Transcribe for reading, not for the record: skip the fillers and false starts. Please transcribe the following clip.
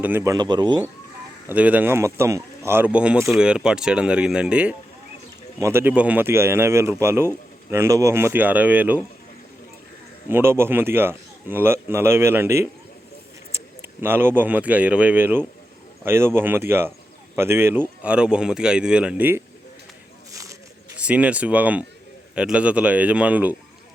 ఉంటుంది బండ బరువు. అదేవిధంగా మొత్తం 6 బహుమతులు ఏర్పాటు చేయడం జరిగిందండి. మొదటి బహుమతిగా 80,000 రూపాయలు, రెండో బహుమతిగా 60,000, మూడో బహుమతిగా 40,000 అండి, నాలుగో బహుమతిగా 20,000, ఐదో బహుమతిగా 10,000, ఆరో బహుమతిగా 5,000 అండి. సీనియర్స్ విభాగం ఎడ్ల జతల యజమానులు.